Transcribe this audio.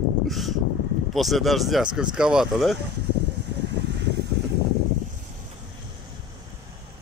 После дождя скользковато, да?